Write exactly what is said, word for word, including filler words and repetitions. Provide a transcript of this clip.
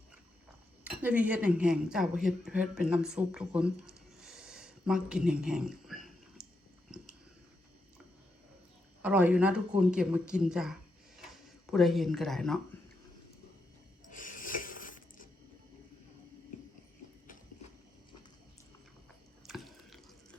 ได้มีเฮ็ดแห้งๆจ้าบ่เฮ็ดเฮ็ดเป็นน้ำซุปทุกคน มากินแห้งๆ อร่อยอยู่นะทุกคนเก็บมากินจ้า ผู้ใดเห็นก็ได้เนาะ